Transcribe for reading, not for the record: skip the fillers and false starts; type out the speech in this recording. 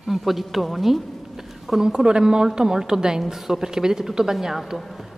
Un po' di toni con un colore molto molto denso, perché vedete tutto bagnato.